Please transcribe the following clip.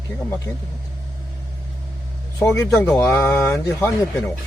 기가 막힌다, 진짜. 속 입장도 완전 환협변이고.